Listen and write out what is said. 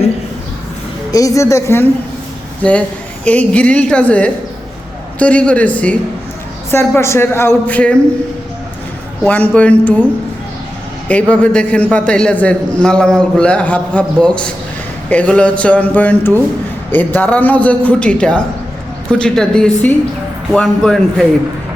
এই যে দেখেন যে এই গ্রিলটা যে তৈরি করেছি, চারপাশের আউট ফ্রেম 1.2। এইভাবে দেখেন পাতাইলা যে মালামালগুলা half half box, এগুলো হচ্ছে 1.2। এই দাঁড়ানো যে খুঁটিটা দিয়েছি 1.5।